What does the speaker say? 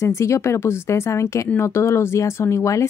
Sencillo, pero pues ustedes saben que no todos los días son iguales.